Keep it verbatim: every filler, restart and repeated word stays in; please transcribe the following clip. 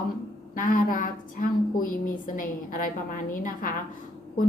ม น่ารักช่างคุยมีเสน่ห์อะไรประมาณนี้นะคะ คุณ